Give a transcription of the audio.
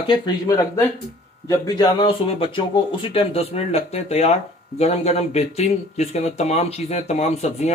के फ्रिज में रख दें, जब भी जाना हो सुबह बच्चों को उसी टाइम 10 मिनट लगते हैं तैयार, गरम गरम बेहतरीन, जिसके अंदर तमाम चीज़ें, तमाम सब्जियां।